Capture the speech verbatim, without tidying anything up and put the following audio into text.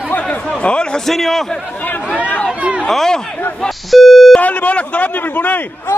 اهو الحسيني اهو اهو اللي بقول لك ضربني بالبنيه.